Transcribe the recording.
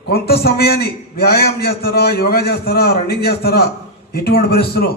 కొంత సమయాన్ని వ్యాయామం చేస్తారా, యోగా చేస్తారా, రన్నింగ్ చేస్తారా, ఎటువంటి పరిస్థితుల్లో.